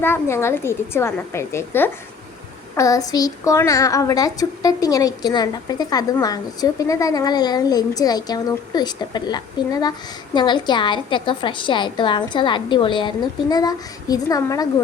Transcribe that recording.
ഞങ്ങൾ തിരിച്ച് വന്നപ്പോഴത്തേക്ക് സ്വീറ്റ് കോൺ അവിടെ ചുട്ടിട്ടിങ്ങനെ വിൽക്കുന്നുണ്ട്. അപ്പോഴത്തേക്ക് അതും വാങ്ങിച്ചു. പിന്നെ ഇതാ ഞങ്ങളെല്ലാവരും ലഞ്ച് കഴിക്കാൻ വന്നു. ഒട്ടും ഇഷ്ടപ്പെട്ടില്ല. പിന്നെ ഇതാ ഞങ്ങൾ ക്യാരറ്റൊക്കെ ഫ്രഷ് ആയിട്ട് വാങ്ങിച്ചു. അത് അടിപൊളിയായിരുന്നു. പിന്നെ ഇതാ ഇത് നമ്മുടെ.